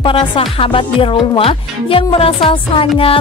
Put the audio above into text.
Para sahabat di rumah yang merasa sangat